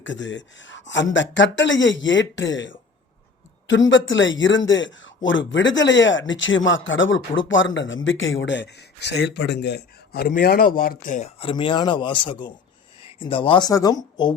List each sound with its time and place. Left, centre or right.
0.0 s speech: left; by 14.3 s centre